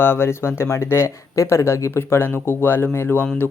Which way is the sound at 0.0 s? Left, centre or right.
Left.